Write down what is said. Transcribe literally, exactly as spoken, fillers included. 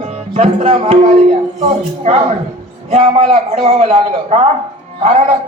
शस्त्र माघारी घ्या. का म्हणे? हे आम्हाला घडवावं लागलं. का? कारण.